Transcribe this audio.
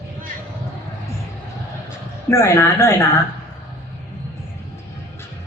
เหนื่อยนะเหนื่อยนะ